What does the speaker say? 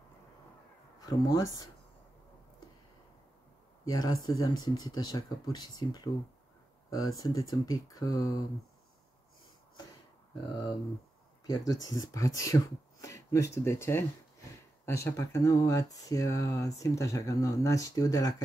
Frumos. Iar astăzi am simțit așa că pur și simplu sunteți un pic pierduți în spațiu. Nu știu de ce. Așa, parcă nu ați, simt așa că nu n-ați știut de la